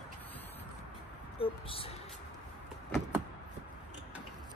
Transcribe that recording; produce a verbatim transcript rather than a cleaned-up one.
Oops.